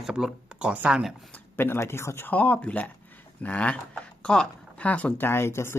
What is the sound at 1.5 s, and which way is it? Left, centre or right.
Speech, left.